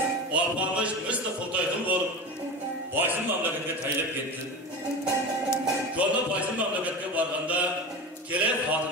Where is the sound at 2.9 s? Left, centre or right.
Right.